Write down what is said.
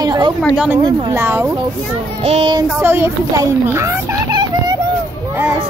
Ook, maar dan in het blauw. En Zoe heeft die kleine niet.